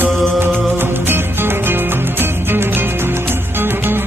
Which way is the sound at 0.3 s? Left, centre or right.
Right.